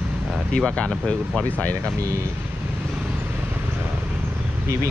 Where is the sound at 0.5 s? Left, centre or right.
Left.